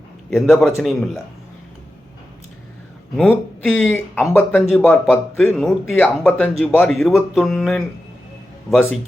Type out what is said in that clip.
எந்த பிரச்சனையும் இல்லை. 155/10, 155/21 வசிக்கும்.